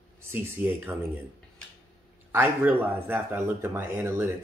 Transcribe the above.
CCA coming in. I realized after I looked at my analytics